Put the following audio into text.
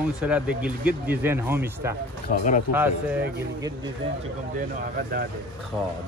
موږ سره د ګلګت ډیزاین هم شته. هغه راتو. خاص ګلګت ډیزاین چې کوم دی نو هغه دا دی. ښه.